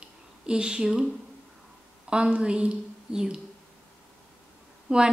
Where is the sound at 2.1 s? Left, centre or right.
Centre.